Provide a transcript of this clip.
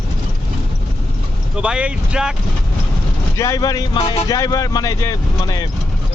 তো ভাই এই ট্রাক ড্রাইভারই মানে ড্রাইভার মানে যে মানে।